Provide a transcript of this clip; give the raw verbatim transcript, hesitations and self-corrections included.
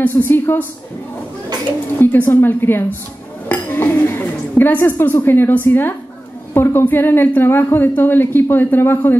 A sus hijos y que son malcriados. Gracias por su generosidad, por confiar en el trabajo de todo el equipo de trabajo del